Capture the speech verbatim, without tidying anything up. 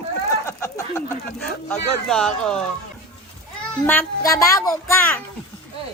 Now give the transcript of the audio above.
Pagod na ako. Magtrabaho ka.